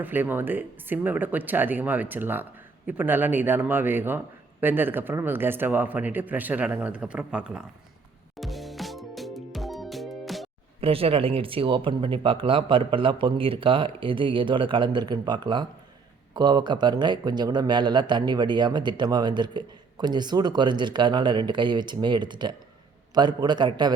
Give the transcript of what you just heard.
ஃப்ளேமை வந்து சிம்மை விட கொஞ்சம் அதிகமாக வச்சிடலாம். இப்போ நல்லா நிதானமாக வேகும். வெந்ததுக்கப்புறம் நம்ம gas stove off பண்ணிவிட்டு ப்ரெஷர் அடங்கினதுக்கப்புறம் பார்க்கலாம். ப்ரெஷர் அடங்கிடுச்சு. ஓப்பன் பண்ணி பார்க்கலாம். பருப்பெல்லாம் பொங்கியிருக்கா, எது எதோட கலந்துருக்குன்னு பார்க்கலாம். கோவக்காய் பாருங்கள், கொஞ்சம் கூட மேலெல்லாம் தண்ணி வடியாமல் திட்டமாக வெந்திருக்கு. கொஞ்சம் சூடு குறைஞ்சிருக்கு, அதனால் ரெண்டு கையை வச்சுமே எடுத்துட்டேன். பருப்பு கூட கரெக்டாக.